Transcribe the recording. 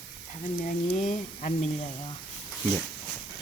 다른 면이 안 밀려요. 네.